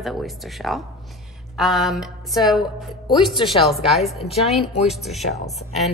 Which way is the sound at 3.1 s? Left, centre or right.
Centre.